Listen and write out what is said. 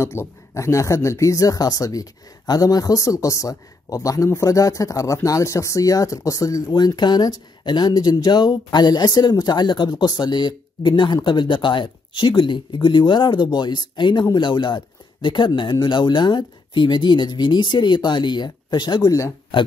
نطلب، إحنا أخذنا البيتزا خاصة بيك. هذا ما يخص القصة، وضحنا مفرداتها، تعرفنا على الشخصيات، القصة وين كانت. الآن نجي نجاوب على الأسئلة المتعلقة بالقصة اللي قلناها قبل دقائق. شو يقول لي؟ يقول لي where are the boys؟ أين هم الأولاد؟ ذكرنا أنه الأولاد في مدينة فينيسيا الإيطالية، فش أقول له؟